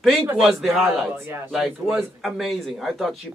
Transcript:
Pink was the highlights. Yeah, like, was amazing. I thought she